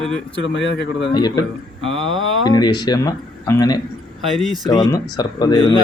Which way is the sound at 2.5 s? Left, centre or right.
Centre.